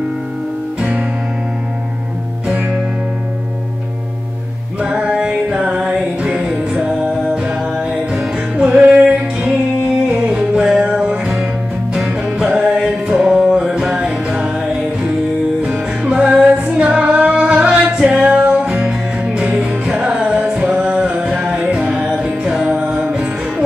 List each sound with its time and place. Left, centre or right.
0.7 s music: right
2.4 s music: right
4.7 s music: right
7.4 s music: right; by 12.4 s centre
12.4 s music: right
15.6 s music: right
20.9 s a sound: right
21.5 s music: centre